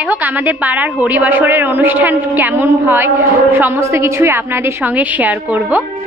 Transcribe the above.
যাই হোক, আমাদের পাড়ার হরিবাসরের অনুষ্ঠান কেমন হয় সমস্ত কিছুই আপনাদের সঙ্গে শেয়ার করব।